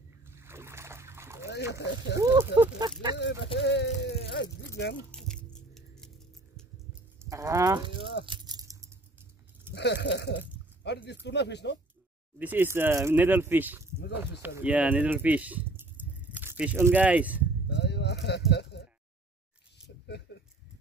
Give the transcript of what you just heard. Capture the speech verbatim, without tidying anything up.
Good. Hey, big man. Ah. What is this, tuna fish, no? This is uh, needle fish. Needle fish, sorry. Yeah, needle fish. Fish on, guys.